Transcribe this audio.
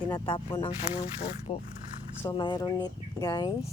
Tinatapon ang kanyang popo. So mayroon nit, guys.